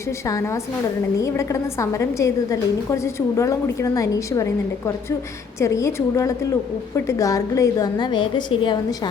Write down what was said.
ഷാനവാസിനോട് പറയുന്നുണ്ട്, നീ ഇവിടെ കിടന്ന് സമരം ചെയ്തതല്ലേ, ഇനി കുറച്ച് ചൂടുവെള്ളം കുടിക്കണമെന്ന് അനീഷ് പറയുന്നുണ്ട്. കുറച്ച് ചെറിയ ചൂടുവെള്ളത്തിൽ ഉപ്പിട്ട് ഗാർഗിൾ ചെയ്തു എന്നാൽ വേഗം ശരിയാവുമെന്ന്.